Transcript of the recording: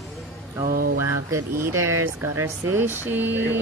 Oh wow, good eaters. Got our sushi.